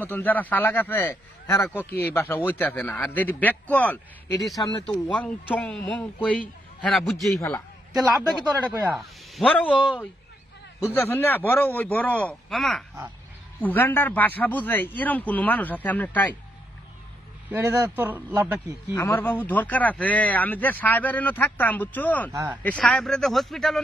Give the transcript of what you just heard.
মতন যারা সালাক আছে হেরা কি এই বাসা ওইতাছে না, আর যেটি ব্যাককল এটির সামনে তো ওয়াং চং মং কই হেরা বুঝছেই ফেলা। তে লাভটা কি তোর এটা কইয়া? বড় ওই বুঝতেছেন না, বড় ওই বড় মামা। উগান্ডার বাসা বুঝে এরম কোন মানুষ আছে আপনার তাই? এটা তোর লাভটা কি? কি আমার বাবু দরকার আছে, আমি যে সাহেবের এনে থাকতাম বুঝছুন, এই সাহেবের যে হসপিটাল।